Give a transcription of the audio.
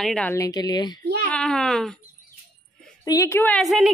पानी डालने के लिए। हाँ हाँ, तो ये क्यों ऐसे नहीं?